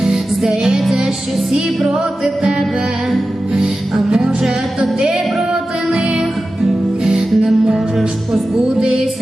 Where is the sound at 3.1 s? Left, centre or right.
Centre.